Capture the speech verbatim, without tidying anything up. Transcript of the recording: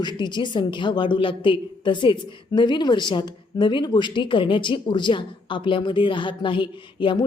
गोष्टीची संख्या वाढू लागते. तसेच नवीन वर्षात नवीन गोष्टी करण्याची ऊर्जा आपल्यामध्ये राहत नाही. यामुळे.